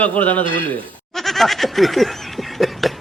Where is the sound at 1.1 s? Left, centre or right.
Centre.